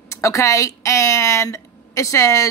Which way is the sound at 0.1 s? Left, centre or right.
Left.